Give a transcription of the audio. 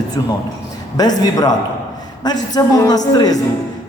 Цю ноту. Без вібрато. Значить, це був у нас тризвук.